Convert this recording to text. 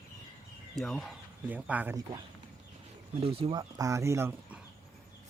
เดี๋ยวเลี้ยงปลากันดีกว่า มาดูซิว่าปลาที่เรา